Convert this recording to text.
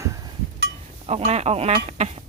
ออกมาออกมาอ่ะ